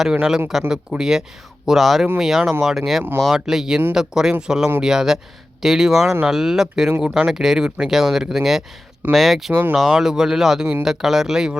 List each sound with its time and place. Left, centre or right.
0.0 s speech: centre